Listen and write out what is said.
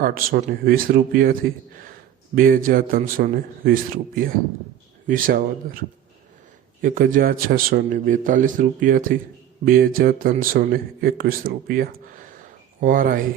820 રૂપિયાથી 2320 રૂપિયા. વિસાવદર 1642 રૂપિયાથી 2321 રૂપિયા. વારાહી.